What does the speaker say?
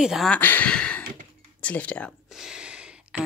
Do that to lift it up.